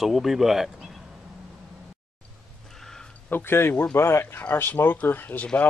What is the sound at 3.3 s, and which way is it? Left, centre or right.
Speech, left.